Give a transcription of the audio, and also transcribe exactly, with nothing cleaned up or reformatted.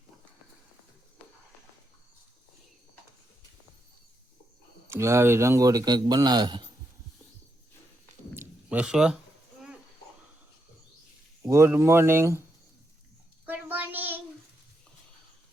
જો આવી રંગોળી કંઈક બનાવે. બસો, good morning. Good morning.